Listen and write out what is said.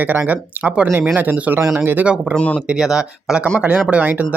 கேட்குறாங்க. அப்போ உடனே மீனாட்சி வந்து சொல்கிறாங்க, நாங்கள் எதுக்காக கூப்பிட்றோம்னு உனக்கு தெரியாதா? வழக்கமாக கல்யாண புடவை வாங்கிட்டு வந்து.